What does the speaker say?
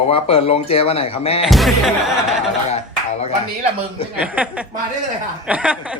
บอกว่าเปิดโรงเจวันไหนคะแม่ เอาแล้วกันเอาแล้วกัน วันนี้แหละมึงใช่ไหม มาได้เลยค่ะ